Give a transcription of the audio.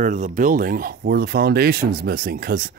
Of the building where the foundation's missing, because